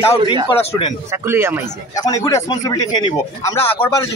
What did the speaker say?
তাও ড্রিঙ্ক করা স্টুডেন্ট। চাকু লইয়া হামাইছে। এখন এগুলো রেসপন্সিবিলিটি কে নিব? আমরা আগরবার।